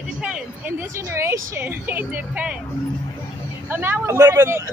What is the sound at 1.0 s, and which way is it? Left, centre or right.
Speech, right.